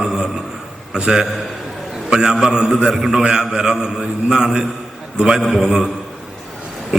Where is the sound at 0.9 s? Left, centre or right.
Centre.